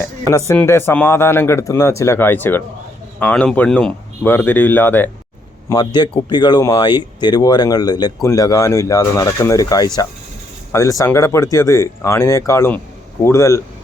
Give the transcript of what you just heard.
മനസ്സിന്റെ സമാധാനം കെടുത്തുന്ന ചില കാഴ്ചകൾ. ആണും പെണ്ണും വേർതിരിവില്ലാതെ മദ്യക്കുപ്പികളുമായി തെരുവോരങ്ങളിൽ ലക്കും ലഗാനും ഇല്ലാതെ നടക്കുന്ന ഒരു കാഴ്ച. അതിൽ സങ്കടപ്പെടുത്തിയത് ആണിനേക്കാളും കൂടുതൽ.